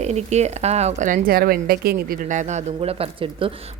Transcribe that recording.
എനിക്ക് 5-6 വെണ്ടയ്ക്കയും കിട്ടിയിട്ടുണ്ടായിരുന്നു, അതും കൂടെ പറിച്ചെടുത്തു.